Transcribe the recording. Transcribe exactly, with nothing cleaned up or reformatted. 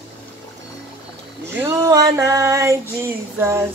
You and I, Jesus.